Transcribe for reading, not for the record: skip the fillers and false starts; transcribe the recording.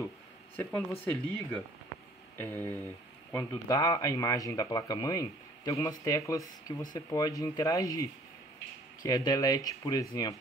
Sempre quando você liga, quando dá a imagem da placa-mãe, tem algumas teclas que você pode interagir, que é delete, por exemplo.